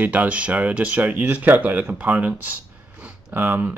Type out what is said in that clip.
Does show. It just show you just calculate the components.